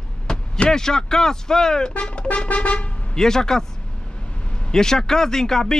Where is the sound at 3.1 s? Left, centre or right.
Centre.